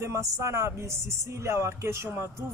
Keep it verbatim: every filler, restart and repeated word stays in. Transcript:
Sema sana Bi Cecilia Wakesho Mathuva.